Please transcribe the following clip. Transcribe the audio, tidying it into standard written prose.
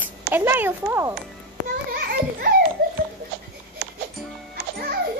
It's not your fault. No.